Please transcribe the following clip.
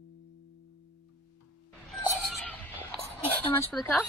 How much for the car?